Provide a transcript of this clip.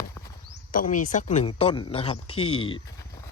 ต้องมีสักหนึ่งต้นนะครับที่